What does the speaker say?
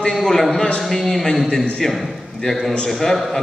Tengo la más mínima intención de aconsejar a